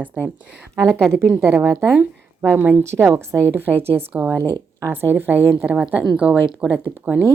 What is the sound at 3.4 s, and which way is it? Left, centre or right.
Speech, left.